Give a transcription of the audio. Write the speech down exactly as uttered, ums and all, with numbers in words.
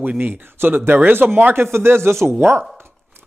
We need. So that there is a market for this. This will work.